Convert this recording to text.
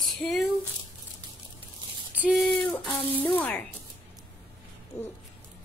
To Noor.